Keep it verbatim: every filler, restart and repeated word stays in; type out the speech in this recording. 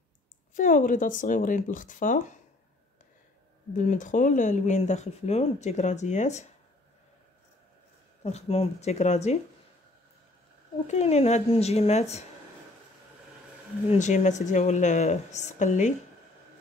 فيها وريضات صغيورين بالخطفه بالمدخول، لوين داخل في لون الديغراديات كنخدموهم بال dégradé. وكاينين هاد النجيمات، النجيمات ديال السقلي.